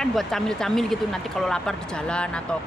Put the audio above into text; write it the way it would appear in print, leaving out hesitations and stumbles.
Buat camil-camil gitu nanti kalau lapar di jalan atau.